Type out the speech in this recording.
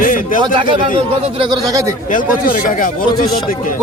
জায়গায় গজা দূরে করে জায়গায় দে। 2500।